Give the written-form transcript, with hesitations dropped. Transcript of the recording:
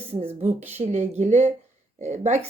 Bu kişiyle ilgili. Belki.